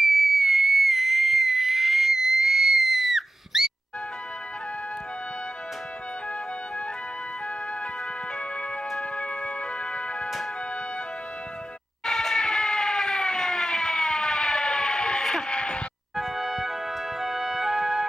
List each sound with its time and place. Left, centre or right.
0.0 s whistle: centre
9.1 s organ: left
12.1 s siren: centre
16.2 s music: centre